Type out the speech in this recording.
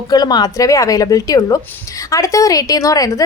മാത്രമേ അവൈലബിലിറ്റി ഉള്ളൂ. അടുത്ത വെറൈറ്റി എന്ന് പറയുന്നത്